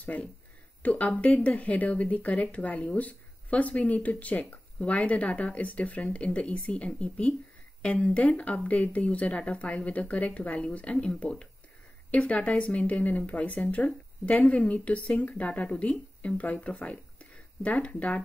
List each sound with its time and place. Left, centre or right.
0.0 s speech: left